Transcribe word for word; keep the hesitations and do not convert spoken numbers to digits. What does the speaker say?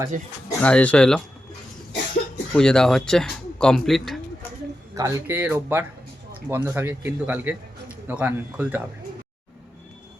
আছে, রাজেশও এলো, পুজো দেওয়া হচ্ছে কমপ্লিট। কালকে রোববার বন্ধ থাকে, কিন্তু কালকে দোকান খুলতে হবে।